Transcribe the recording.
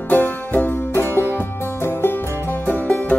(no speech)